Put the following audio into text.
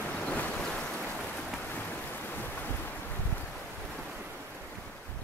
(no speech)